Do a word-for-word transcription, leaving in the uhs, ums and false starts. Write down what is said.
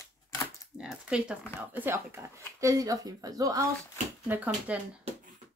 Ja, jetzt kriege ich das nicht auf. Ist ja auch egal. Der sieht auf jeden Fall so aus. Und da kommt dann